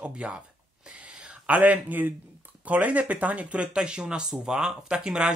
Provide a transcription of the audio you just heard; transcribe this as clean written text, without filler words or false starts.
Objawy. Ale kolejne pytanie, które tutaj się nasuwa, w takim razie,